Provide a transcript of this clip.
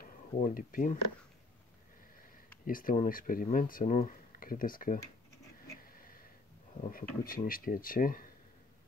O lipim. Este un experiment, să nu credeți că am făcut cine știe ce.